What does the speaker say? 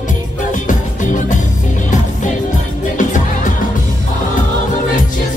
First class to a fancy house in London town. All the riches.